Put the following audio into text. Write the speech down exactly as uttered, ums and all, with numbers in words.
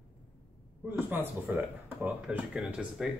Who's responsible for that? Well, as you can anticipate,